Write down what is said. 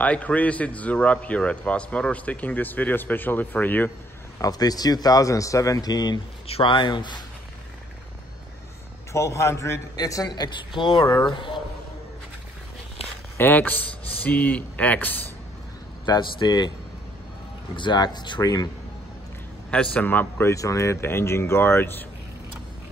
Hi Chris, it's Zurab here at Voss Motors, taking this video especially for you of this 2017 Triumph 1200. It's an Explorer XCX. That's the exact trim. Has some upgrades on it, the engine guards.